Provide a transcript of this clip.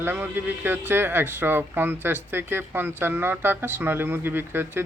মুরগি বিক্রি হচ্ছে 150 থেকে 55 টাকা। সোনালী মুরগি বিক্রি হচ্ছে।